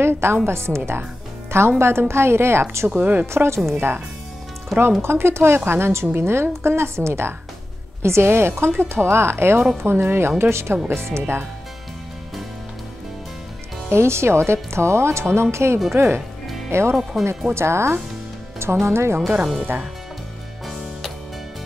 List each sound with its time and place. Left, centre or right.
0.0 s a woman's voice: right
3.0 s speech: right
3.3 s speech: right
4.7 s speech: centre
5.0 s speech: right
6.5 s speech: right
10.5 s speech: right
13.8 s speech: right
16.7 s speech: right
17.1 s speech: centre
17.5 s speech: right